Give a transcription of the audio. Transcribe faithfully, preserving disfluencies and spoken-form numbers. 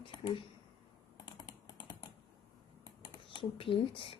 Supint.